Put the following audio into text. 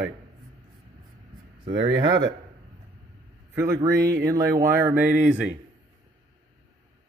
So there you have it. Filigree inlay wire made easy.